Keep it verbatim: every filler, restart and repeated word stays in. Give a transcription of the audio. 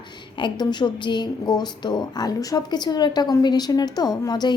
একদম সবজি, গোস্ত, আলু সব কিছুর একটা কম্বিনেশনের তো মজাই।